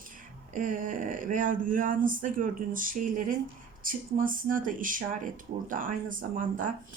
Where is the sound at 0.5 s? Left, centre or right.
Right.